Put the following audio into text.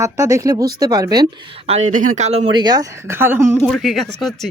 হাতটা দেখলে বুঝতে পারবেন। আর এই দেখেন কালো মুড়ি গাছ, কালো মুরগি গাছ করছি।